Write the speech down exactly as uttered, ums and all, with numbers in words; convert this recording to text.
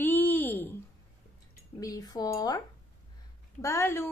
B. B for balloon.